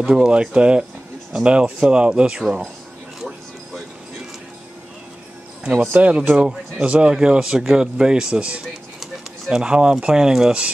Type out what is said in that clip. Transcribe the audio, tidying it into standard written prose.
Do it like that, and that'll fill out this row. And what that'll do is that'll give us a good basis. And how I'm planning this.